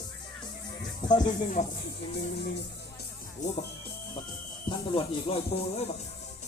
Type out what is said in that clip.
11บ่1111โอ้บักพันตำรวจอีกร้อยโทเอ้ยบัก